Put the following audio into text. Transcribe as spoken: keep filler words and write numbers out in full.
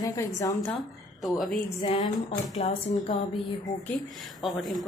का एग्ज़ाम था, तो अभी एग्ज़ाम और क्लास इनका अभी ये हो के और इनको।